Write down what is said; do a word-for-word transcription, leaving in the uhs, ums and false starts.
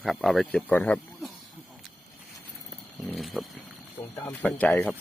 ครับ เอาไปเก็บก่อนครับ อืมครับ ปัจจัยครับ